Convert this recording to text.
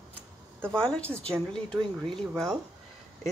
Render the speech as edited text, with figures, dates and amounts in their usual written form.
The violet is generally doing really well.